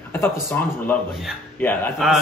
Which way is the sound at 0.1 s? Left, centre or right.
Centre.